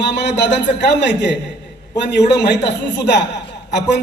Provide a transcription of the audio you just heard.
आम्हाला दादांचं काम माहिती आहे, पण एवढं माहीत असून सुद्धा आपण.